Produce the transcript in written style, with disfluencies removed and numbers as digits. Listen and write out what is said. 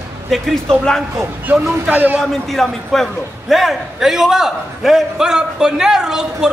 De Cristo Blanco. Yo nunca le voy a mentir a mi pueblo. Lee. Te digo, va. Lee. Para ponerlos por